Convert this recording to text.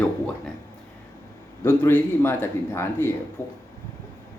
ยกหัวนะ ดนตรีที่มาจากถิ่นฐานที่พวก